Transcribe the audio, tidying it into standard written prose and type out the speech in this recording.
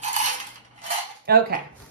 Okay.